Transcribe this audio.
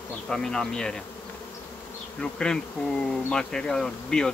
Contamina mierea. Lucrând cu material.